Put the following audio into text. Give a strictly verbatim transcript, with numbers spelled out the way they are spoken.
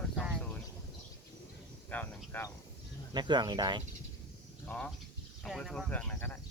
สองศูนย์เก้าหนึ่งเก้า ในเครื่องนี่ได้ อ๋อเอาเบอร์โทรเครื่องนะก็ได้